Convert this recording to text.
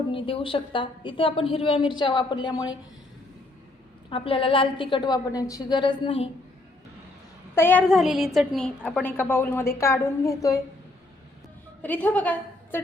फोडणी देऊ शकता. इथे आपण हिरव्या मिरच्या वापरल्यामुळे आपल्याला लाल तिखट वापरण्याची गरज नाही. तयार झालेली चटणी आपण एका बाउलमध्ये काढून घेतोय. तर इथं बघा.